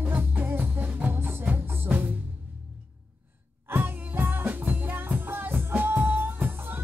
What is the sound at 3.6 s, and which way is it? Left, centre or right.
Music, right.